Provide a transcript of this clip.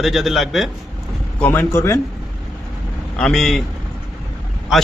যাদের যাদের লাগবে কমেন্ট করবেন, আমি।